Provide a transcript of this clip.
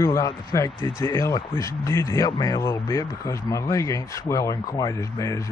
Rule out the fact that the Eliquis did help me a little bit because my leg ain't swelling quite as bad as